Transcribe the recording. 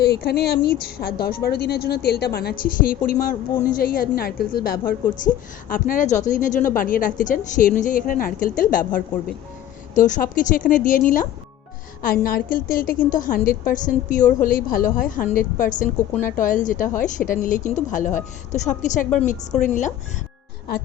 এখানে আমি 10-12 দিনের জন্য তেলটা বানাচ্ছি, সেই পরিমাণ অনুযায়ী আমি নারকেল তেল ব্যবহার করছি। আপনারা যতদিনের জন্য বানিয়ে রাখতে চান সেই অনুযায়ী এখানে নারকেল তেল ব্যবহার করবেন। তো সব কিছু এখানে দিয়ে নিলাম। আর নারকেল তেলটা কিন্তু 100% পিওর হলেই ভালো হয়, 100% কোকোনাট অয়েল যেটা হয় সেটা নিলেই কিন্তু ভালো হয়। তো সব কিছু একবার মিক্স করে নিলাম। আর